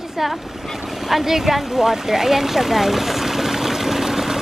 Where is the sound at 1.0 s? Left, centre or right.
Centre.